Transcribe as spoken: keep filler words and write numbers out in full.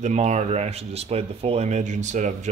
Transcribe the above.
The monitor actually displayed the full image instead of just